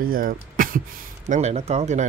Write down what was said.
Đáng lẽ nó có cái này.